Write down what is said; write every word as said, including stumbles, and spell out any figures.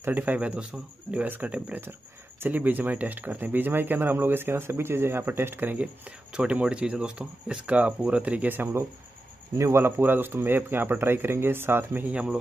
Thirty five है दोस्तों device का टेम्परेचर। चलिए B G M I test करते हैं। B G M I के अंदर हम लोग इसके अंदर सभी चीज़ें यहाँ पर टेस्ट करेंगे, छोटी मोटी चीज़ें दोस्तों। इसका पूरा तरीके से हम लोग न्यू वाला पूरा दोस्तों मैप यहाँ पर ट्राई करेंगे। साथ में ही हम लोग।